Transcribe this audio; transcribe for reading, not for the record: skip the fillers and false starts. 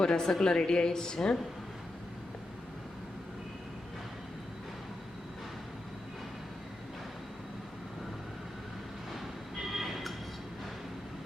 Rasgulla ready ஆயிடுச்சு.